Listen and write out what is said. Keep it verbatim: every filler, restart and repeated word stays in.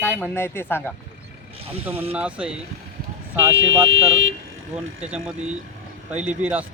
काय म्हणणं आहे ते सांगा. आमचं म्हणणं असं आहे, सहाशे बहात्तर दोन त्याच्यामध्ये पहिली विहीर.